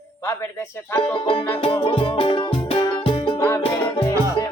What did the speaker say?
ভাবের দেশে থাকো কন্যা গো, ভাবের দেশে।